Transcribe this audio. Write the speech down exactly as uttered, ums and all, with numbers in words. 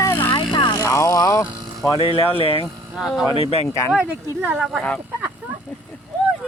หลายค่ะ เอาเอาพอได้แล้วแรงพอได้แบ่งกัน โอ้ยได้กินแล้วเรา ครับ